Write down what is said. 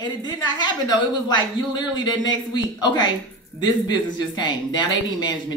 And it did not happen though. It was like you literally that next week, okay, this business just came. Now they need management.